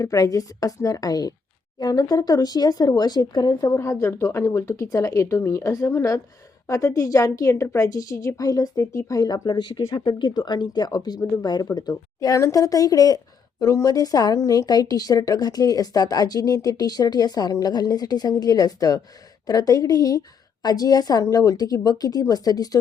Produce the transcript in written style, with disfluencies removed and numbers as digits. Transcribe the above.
Enterprises असणार आहे. यानंतर तर ऋषी या सर्व शेतकऱ्यांसमोर हात जोडतो आणि बोलतो की चला येतो मी, असं म्हणत आता ती जानकी एंटरप्राइजेसची जी फाईल असते ती फाईल आपला ऋषिकेश हातात घेतो आणि त्या ऑफिसमधून बाहेर पडतो. त्यानंतर आता इकडे रूममध्ये सारंगने काही टी शर्ट घातलेली असतात. आजीने ते टी शर्ट या सारंगला घालण्यासाठी सांगितलेलं असतं. तर आता इकडे ही आजी या सारंगला बोलते की बघ किती मस्त दिसतो.